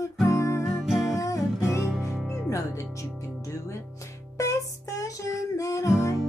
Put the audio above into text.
Rather be. You know that you can do it. Best version that I